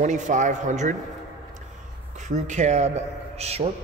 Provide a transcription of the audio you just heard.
2500 Crew Cab Short